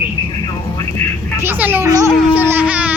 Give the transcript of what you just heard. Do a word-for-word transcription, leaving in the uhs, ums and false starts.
พิษณุโลกสุระอา